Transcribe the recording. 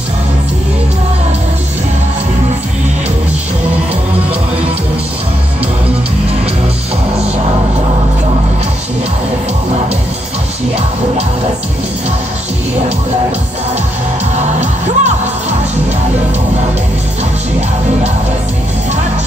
Come on!